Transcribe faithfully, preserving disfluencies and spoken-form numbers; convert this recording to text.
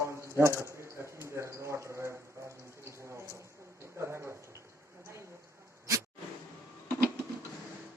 Yok.